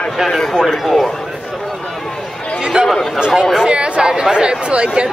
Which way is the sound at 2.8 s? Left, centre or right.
Right.